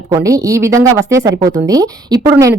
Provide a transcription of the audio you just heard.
ఈ విధంగా వస్తే సరిపోతుంది. ఇప్పుడు నేను